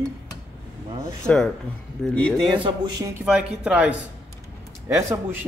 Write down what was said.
Marcha. Certo, beleza. E tem essa buchinha que vai aqui atrás. Essa buchinha.